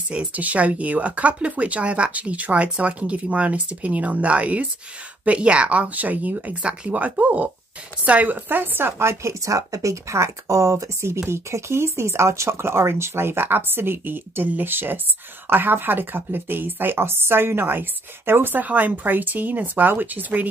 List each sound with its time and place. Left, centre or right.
0.1 s speech: right